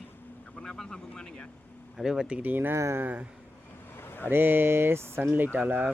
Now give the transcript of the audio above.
Kapan-kapan sambung maning ya. அப்படியே பார்த்துக்கிட்டிங்கன்னா அப்படியே சன்லைட் அழகாக.